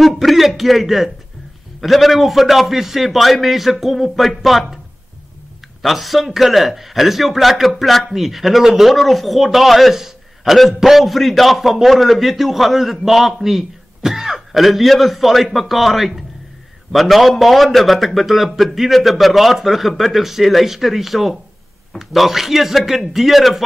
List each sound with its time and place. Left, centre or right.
0.0 s a man's voice: centre
5.8 s a man's voice: centre